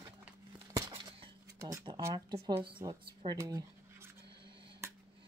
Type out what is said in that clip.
But the octopus looks pretty.